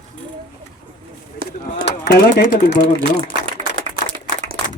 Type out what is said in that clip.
எல்லாம் கை தட்டுங்கப்பா கொஞ்சம்.